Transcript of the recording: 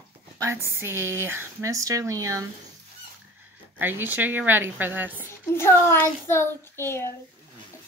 Let's see, Mr. Liam, are you sure you're ready for this? No, I'm so scared.